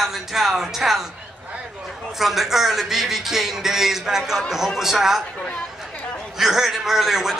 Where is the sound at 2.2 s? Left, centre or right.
Centre.